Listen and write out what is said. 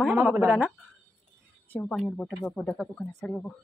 मम्मा को बुलाना। शिव पानी वाली बोतल वो डक्का को कने सड़ी वो।